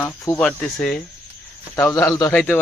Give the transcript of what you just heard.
ফু পারতেছে, তাও জাল ধরাইতে।